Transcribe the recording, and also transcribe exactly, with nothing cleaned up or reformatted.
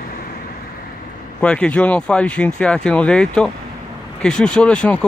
Qualche giorno fa gli scienziati hanno detto che sul Sole sono